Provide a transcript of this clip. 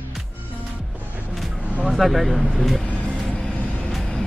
Mga sagad.